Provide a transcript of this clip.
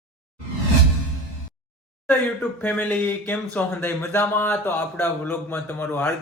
YouTube family, કેમ છો હંધાઈ? મજામાં? તો આપણા વ્લોગમાં તમારું હાર્દિક.